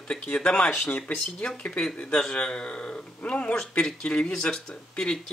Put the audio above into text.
Такие домашние посиделки, даже, ну, может, перед телевизором.